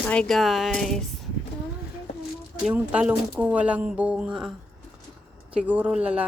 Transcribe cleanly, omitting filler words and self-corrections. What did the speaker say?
Hi guys. Yung talong ko walang bunga. Siguro.